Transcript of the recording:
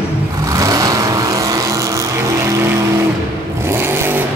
(no speech)